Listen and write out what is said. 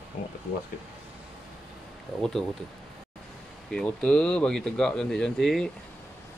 Tengok terkeluar sikit. Water, water. Okey, water bagi tegak cantik-cantik.